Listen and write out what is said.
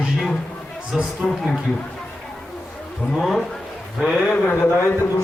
Заступників. Тому ви виглядаєте дуже.